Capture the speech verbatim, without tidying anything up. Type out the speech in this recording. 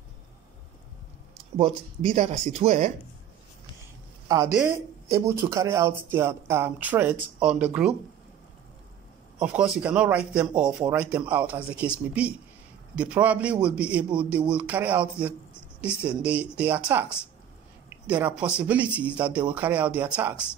But be that as it were, are they able to carry out their um, threat on the group? Of course, you cannot write them off or write them out, as the case may be. They probably will be able, they will carry out the, listen, the, the attacks. There are possibilities that they will carry out the attacks.